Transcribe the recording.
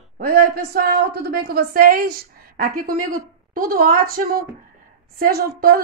Oi, oi, pessoal, tudo bem com vocês? Aqui comigo tudo ótimo. Sejam todos